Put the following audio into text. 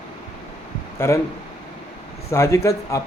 कारण साहजिकच.